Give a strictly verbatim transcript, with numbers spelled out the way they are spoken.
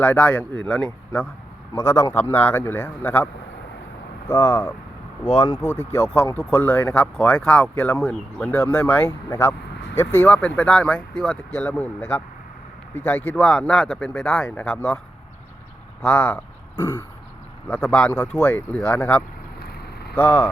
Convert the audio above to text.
รายได้อย่างอื่นแล้วนี่เนาะมันก็ต้องทำนากันอยู่แล้วนะครับ ก็วอนผู้ที่เกี่ยวข้องทุกคนเลยนะครับ ขอให้ข้าวเกียร์ละหมื่นเหมือนเดิมได้ไหมนะครับ FC ว่าเป็นไปได้ไหมที่ว่าจะเกียร์ละหมื่นนะครับ พี่ชัยคิดว่าน่าจะเป็นไปได้นะครับเนาะ ถ้า รัฐบาลเขาช่วยเหลือนะครับ ก็